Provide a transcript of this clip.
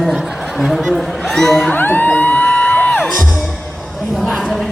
แล้วเขาก็กลัวหนีจากไป พี่สำราญใช่ไหม